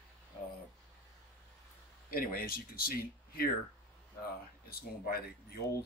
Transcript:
Anyway, as you can see here, it's going by the old